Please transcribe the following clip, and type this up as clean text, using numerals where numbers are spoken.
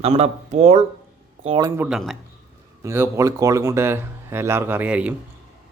നമ്മുടെ Paul Collingwood അണ്ണൻ. നിങ്ങൾക്ക് Paul Collingwood എല്ലാവർക്കും അറിയായിരിക്കും.